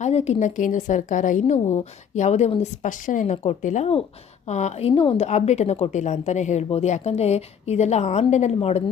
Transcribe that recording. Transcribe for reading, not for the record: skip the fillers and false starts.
ಅದಕ್ಕಿನ್ನು ಕೇಂದ್ರ ಸರ್ಕಾರ ಇನ್ನೂ ಯಾವುದೇ ಒಂದು ಸ್ಪಷ್ಟನೆಯನ್ನು ಕೊಟ್ಟಿಲ್ಲ, ಇನ್ನೂ ಒಂದು ಅಪ್ಡೇಟನ್ನು ಕೊಟ್ಟಿಲ್ಲ ಅಂತಲೇ ಹೇಳ್ಬೋದು. ಯಾಕಂದರೆ ಇದೆಲ್ಲ ಆನ್ಲೈನಲ್ಲಿ ಮಾಡೋದ್ರಿಂದ.